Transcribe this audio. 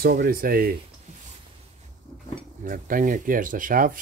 Sobre isso aí. Eu tenho aqui estas chaves.